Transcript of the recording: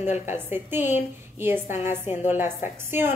El calcetín y están haciendo las acciones.